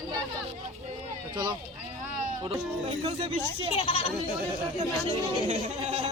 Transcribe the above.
চলো।